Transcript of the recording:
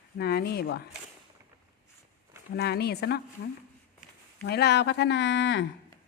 นานี่บ่ นานี่ซะเนาะ หวยลาวพัฒนา